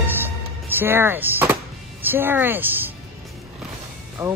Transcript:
Cherish. Cherish. Oh.